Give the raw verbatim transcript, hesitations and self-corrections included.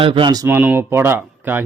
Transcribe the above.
Friends, మనం పొడ.